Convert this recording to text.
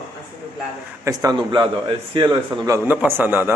Está nublado. Está nublado, el cielo está nublado, no pasa nada.